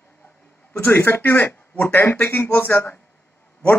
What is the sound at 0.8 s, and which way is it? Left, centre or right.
Speech, left.